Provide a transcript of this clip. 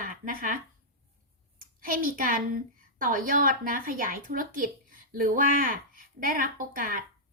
สนะคะ ให้มีการต่อยอดนะขยายธุรกิจ หรือว่าได้รับโอกาส